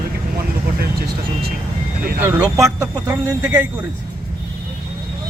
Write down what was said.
কি প্রমাণ লোপাটের চেষ্টা চলছে? লোপাট তো প্রথম দিন থেকেই করেছি।